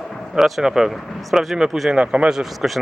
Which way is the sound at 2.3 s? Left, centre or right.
Centre.